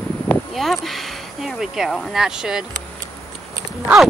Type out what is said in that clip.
Yep, there we go. And that should... Oh,